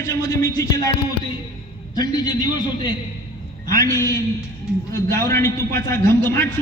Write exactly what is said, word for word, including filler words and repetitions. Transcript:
त्याच्यामध्ये मेथीचे लाडू होते. थंडीचे दिवस होते आणि गावरानी तुपाचा घमघमाट.